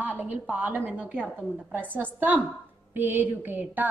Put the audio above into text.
അല്ലെങ്കിൽ പാലം എന്നൊക്കെ അർത്ഥമുണ്ട്. പ്രശസ്തം പേരുകേട്ട.